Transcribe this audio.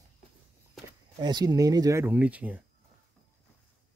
ऐसी नई नई जगह ढूंढनी चाहिए।